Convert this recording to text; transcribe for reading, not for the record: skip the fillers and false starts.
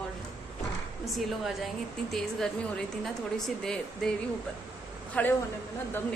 और बस ये लोग आ जाएंगे। इतनी तेज़ गर्मी हो रही थी ना, थोड़ी सी देरी ऊपर खड़े होने में ना दम।